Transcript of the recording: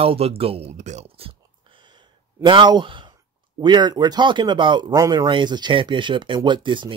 The gold belt. Now, we're talking about Roman Reigns' championship and what this means.